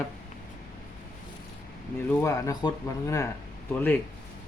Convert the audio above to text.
ไม่รู้ว่าอนาคตวันข้างหน้าตัวเลข